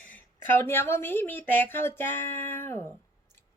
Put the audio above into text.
ข้าวเหนียวบ่มี มีแต่ข้าวเจ้า